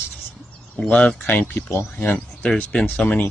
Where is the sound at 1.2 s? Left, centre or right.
Left.